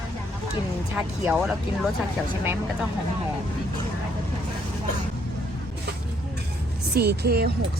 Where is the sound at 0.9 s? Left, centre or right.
Centre.